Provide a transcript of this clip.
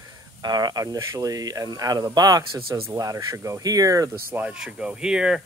Initially and out of the box, it says the ladder should go here, the slide should go here.